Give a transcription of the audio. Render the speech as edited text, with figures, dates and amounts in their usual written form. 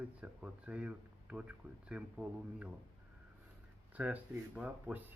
Оцею точкою, цим полумілом. Це стрільба по